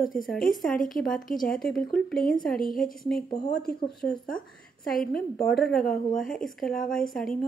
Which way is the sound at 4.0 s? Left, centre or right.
Centre.